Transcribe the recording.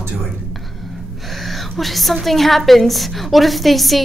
Doing? What if something happens? What if they see